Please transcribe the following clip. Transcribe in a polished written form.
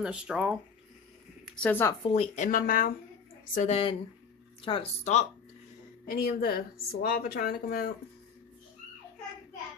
The straw, so it's not fully in my mouth. So then try to stop any of the saliva trying to come out.